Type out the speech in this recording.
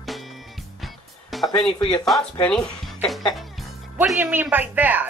A penny for your thoughts, Penny. What do you mean by that?